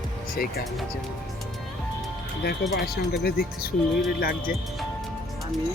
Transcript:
সেই কারণের জন্য। দেখো বাড়ির সামনটা বেশ দেখতে সুন্দরই লাগছে। আমি।